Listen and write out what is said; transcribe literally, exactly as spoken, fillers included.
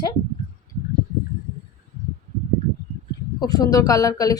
খুব সুন্দর colour collection.